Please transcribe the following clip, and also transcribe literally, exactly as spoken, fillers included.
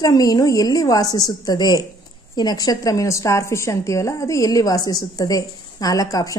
ಮೀನು ಎಲ್ಲಿ ವಾಸಿಸುತ್ತದೆ? ಈ ನಕ್ಷತ್ರ ಮೀನು, ಸ್ಟಾರ್ ಫಿಶ್ ಅಂತೀವಲ್ಲ, ಅದು ಎಲ್ಲಿ ವಾಸಿಸುತ್ತದೆ? ನಾಲ್ಕು ಆಪ್ಷನ್.